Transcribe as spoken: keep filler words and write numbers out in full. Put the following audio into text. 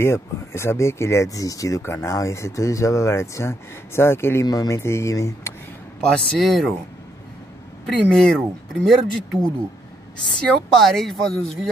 Pô, eu sabia que ele ia desistir do canal, ia ser tudo só preparação, só aquele momento de... Parceiro, primeiro, primeiro de tudo, se eu parei de fazer os vídeos.